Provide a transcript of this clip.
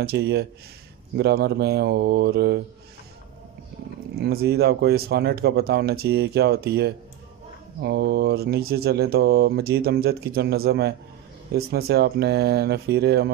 चाहिए ग्रामर में, और मज़ीद आपको ये सोनेट का पता होना चाहिए क्या होती है। और नीचे चलें तो मजीद अमजद की जो नज़म है इसमें से आपने नफ़ीर।